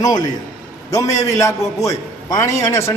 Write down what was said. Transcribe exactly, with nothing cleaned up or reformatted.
ન લે. ગમે એવી લાગવગ હોય, પાણી અને.